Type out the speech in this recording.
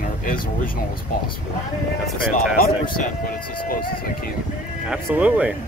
As original as possible. That's It's fantastic. Not 100%, but it's as close as I can. Absolutely.